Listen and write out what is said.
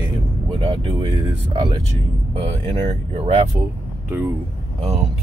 And what I do is I let you enter your raffle through.